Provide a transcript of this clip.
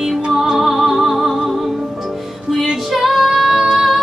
Want. We're just.